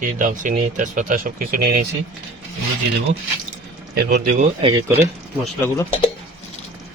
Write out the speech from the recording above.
দালচিনি, তেজপাতা সব কিছু নিয়ে নিয়েছি, এগুলো দিয়ে দেবো। এরপর দেবো এক এক করে মশলাগুলো।